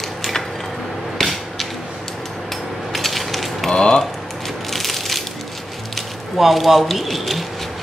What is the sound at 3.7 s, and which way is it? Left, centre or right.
Speech, left.